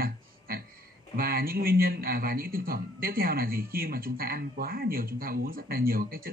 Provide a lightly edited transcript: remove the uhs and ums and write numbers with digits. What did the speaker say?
Đấy. Và những nguyên nhân và những thực phẩm tiếp theo là gì? Khi mà chúng ta ăn quá nhiều, chúng ta uống rất là nhiều cái chất.